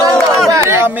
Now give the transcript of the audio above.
Kami.